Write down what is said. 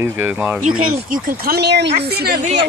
He's getting a lot of views. You can come near me, Lucy, but you can't.